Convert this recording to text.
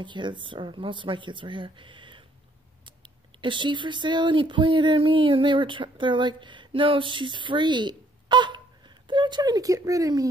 Kids, or most of my kids were here. Is she for sale? And he pointed at me, and they're like, no, she's free. Ah, they were trying to get rid of me.